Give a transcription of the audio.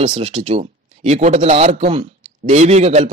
സൃഷ്ടിച്ചു. ഈ കൂട്ടത്തിൽ ആർക്കും ദൈവിക കൽപ്പന.